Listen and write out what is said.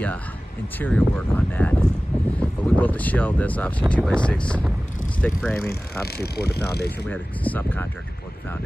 Interior work on that. But we built the shell of this, obviously 2x6 stick framing, obviously poured the foundation. We had a subcontractor pour the foundation.